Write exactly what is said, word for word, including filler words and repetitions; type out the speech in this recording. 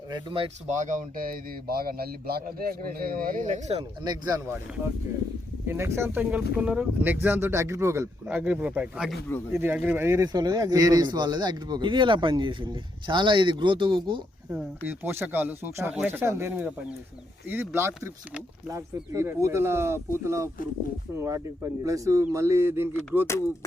Red mites బాగా ఉంటాయి. ఇది బాగా నల్లి బ్లాక్. అదే అగ్రిషన్ వారి నెక్సాన్. నెక్సాన్ వాడి. ఓకే, ఈ నెక్సాన్ తో ఏం కలుపుకున్నారు? నెక్సాన్ తోటి అగ్రిప్రో కలుపుకున్నాం. Agripro packet. అగ్రిప్రో. ఇది అగ్రి ఏరీస్ వాళ్ళది అగ్రి. ఏరీస్ వాళ్ళది అగ్రిప్రో. ఇది ఎలా పనిచేసింది? చాలా ఇది గ్రోత్ కు, ఇది పోషకాలు, సూక్ష్మ పోషకాలు. నెక్సాన్ దేని మీద పనిచేసింది? ఇది బ్లాక్ త్రిప్స్ కు. బ్లాక్ ఈ పూతల పూతల పురుగు. వాటికి పనిచేసింది. ప్లస్ మళ్ళీ దీనికి గ్రోత్.